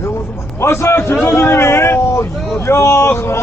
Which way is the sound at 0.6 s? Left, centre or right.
Left.